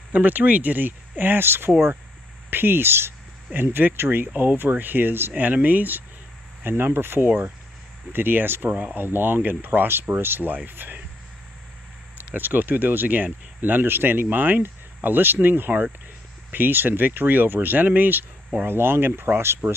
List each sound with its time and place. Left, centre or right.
0.1 s speech: right
3.5 s speech: right
5.4 s speech: right
6.6 s speech: right
12.4 s speech: right
18.7 s speech: right